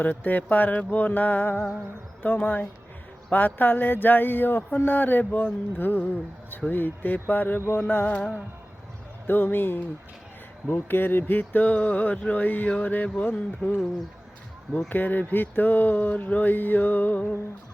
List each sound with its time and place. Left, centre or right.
0.0 s speech: left
9.2 s speech: left
14.8 s speech: left